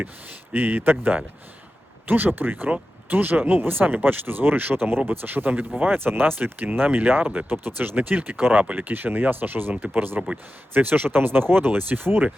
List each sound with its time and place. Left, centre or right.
0.5 s speech: right
7.5 s speech: right